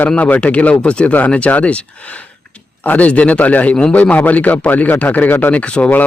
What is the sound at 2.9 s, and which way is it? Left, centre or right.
A man's voice, left.